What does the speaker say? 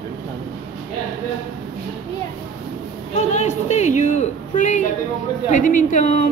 How nice today you play badminton.